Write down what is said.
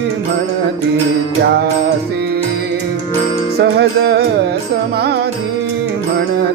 म्हणती त्यासी, सहज समाधी.